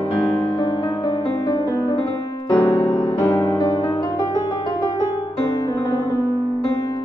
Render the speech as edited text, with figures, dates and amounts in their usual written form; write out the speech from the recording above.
(no speech)